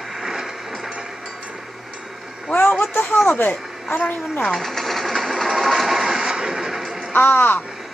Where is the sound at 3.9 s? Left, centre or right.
Left.